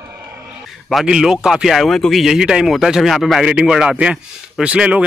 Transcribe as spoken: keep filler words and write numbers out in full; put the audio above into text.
बाकी लोग काफ़ी आए हुए हैं क्योंकि यही टाइम होता है जब यहाँ पे माइग्रेटिंग बर्ड आते हैं, तो इसलिए लोग।